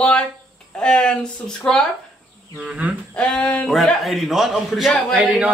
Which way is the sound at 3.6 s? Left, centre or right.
Centre.